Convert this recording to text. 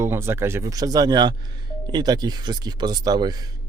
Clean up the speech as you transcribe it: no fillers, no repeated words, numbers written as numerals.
zakazie wyprzedzania i takich wszystkich pozostałych.